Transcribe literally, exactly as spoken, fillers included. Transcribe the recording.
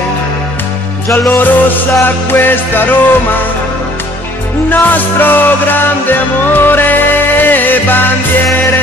Giallorossa questa Roma, nostro grande amore, bandiere.